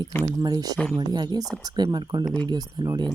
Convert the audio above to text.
Comment ಮಾಡಿ, share ಮಾಡಿ, ಹಾಗೆ ಸಬ್ಸ್ಕ್ರೈಬ್ ಮಾಡಿಕೊಂಡು ವೀಡಿಯೋಸ್ನ ನೋಡಿ.